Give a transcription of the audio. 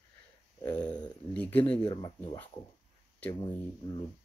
Li gën a wér mag ñi wax ko te muy lu.